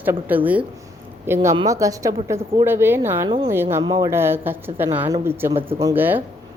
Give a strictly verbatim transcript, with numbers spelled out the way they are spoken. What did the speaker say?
கஷ்டப்பட்டது. எங்கள் அம்மா கஷ்டப்பட்டது கூடவே நானும் எங்கள் அம்மாவோட கஷ்டத்தை நான் அனுபவித்தேன் பார்த்துக்கோங்க.